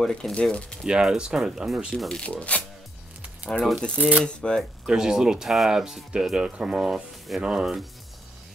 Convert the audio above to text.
What it can do. Yeah, it's kind of, I've never seen that before. I don't know what this is, but cool. There's these little tabs that come off and on.